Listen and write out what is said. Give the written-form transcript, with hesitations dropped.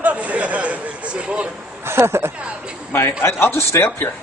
I'll just stay up here.